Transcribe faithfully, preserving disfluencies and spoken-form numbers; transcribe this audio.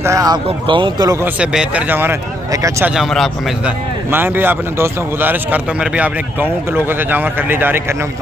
आपको गाँव के लोगों से बेहतर जानवर, एक अच्छा जानवर आपको मिलता है। मैं भी अपने दोस्तों को गुजारिश करता हूँ, मेरे भी अपने गाँव के लोगों से जानवर खरीदारी करने।